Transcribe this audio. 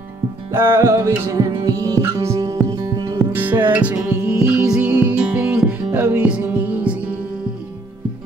Love is an easy thing, such an easy thing. Love is an easy.